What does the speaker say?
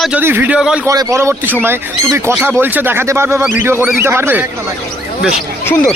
যদি video call করে পরবর্তী সময় তুমি কথা বলছে দেখাতে পারবে বা ভিডিও করে দিতে পারবে? বেশ সুন্দর।